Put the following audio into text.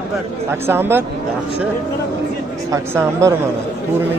81. Yaxshi. 81 mana. 4000.